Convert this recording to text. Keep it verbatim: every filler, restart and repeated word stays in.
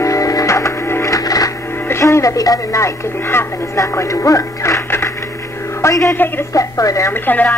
Pretending that the other night didn't happen is not going to work, Tony. Or you're going to take it a step further and pretend that I